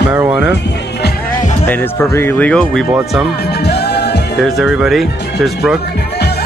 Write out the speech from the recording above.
Marijuana, and it's perfectly legal. We bought some. There's everybody. There's Brooke.